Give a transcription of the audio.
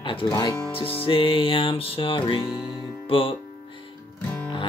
I'd like to say I'm sorry, but